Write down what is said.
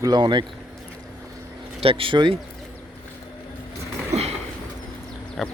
অনেক টেকসই।